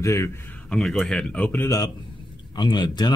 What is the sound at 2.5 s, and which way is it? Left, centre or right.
Speech, left.